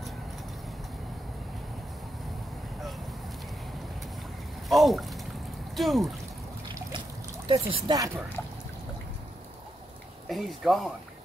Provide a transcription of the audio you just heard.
Oh, dude, that's a snapper. And he's gone.